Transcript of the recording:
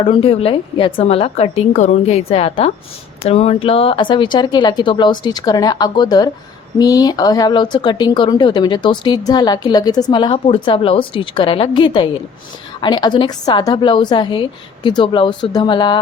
काढून ठेवलं आहे, याचं मला कटिंग करून घ्यायचं आहे आता. तर मग म्हटलं, असा विचार केला की तो ब्लाऊज स्टिच करण्या अगोदर मी ह्या ब्लाऊजचं कटिंग करून ठेवते, म्हणजे तो स्टिच झाला की लगेचच मला हा पुढचा ब्लाऊज स्टिच करायला घेता येईल. आणि अजून एक साधा ब्लाऊज आहे की जो ब्लाऊजसुद्धा मला.